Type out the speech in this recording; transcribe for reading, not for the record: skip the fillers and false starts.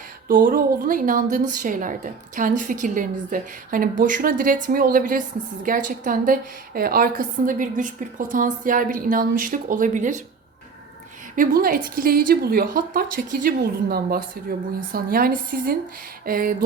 Doğru olduğuna inandığınız şeylerde, kendi fikirlerinizde. Hani boşuna diretmiyor olabilirsiniz siz. Gerçekten de arkasında bir güç, bir potansiyel, bir inanmışlık olabilir. Ve bunu etkileyici buluyor. Hatta çekici bulduğundan bahsediyor bu insan. Yani sizin